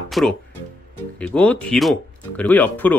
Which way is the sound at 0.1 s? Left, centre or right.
Centre.